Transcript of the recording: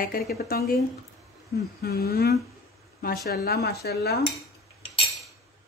करके बताऊंगी। माशाल्लाह माशाल्लाह।